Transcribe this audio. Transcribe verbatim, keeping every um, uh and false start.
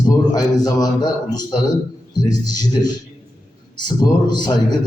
Spor aynı zamanda ulusların prestijidir. Spor saygıdır.